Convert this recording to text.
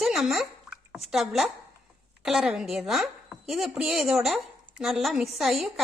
நம்ம ஸ்டவ்வில் கிளற வேண்டியதுதான். இது இப்படியே இதோட நல்லா மிக்ஸ் ஆகி.